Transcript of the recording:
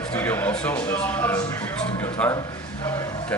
Studio also, booked studio time.